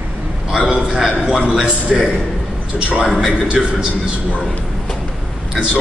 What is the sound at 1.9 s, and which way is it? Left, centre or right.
Speech, centre.